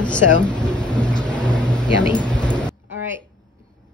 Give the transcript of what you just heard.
So yummy. All right.